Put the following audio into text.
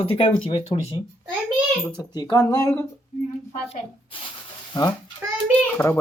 ती काय होती बाई थोडीशी ती का नाही का? हा खराब.